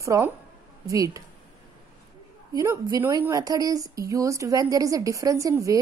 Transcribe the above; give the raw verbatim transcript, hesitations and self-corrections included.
From wheat. You know, winnowing method is used when there is a difference in weight.